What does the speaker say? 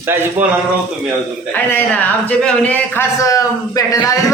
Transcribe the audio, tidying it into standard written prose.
दाजी, बोला ना राव तुम्ही अजून काय. नाही नाही ना, आमचे मेहुणे खास भेटायला आले.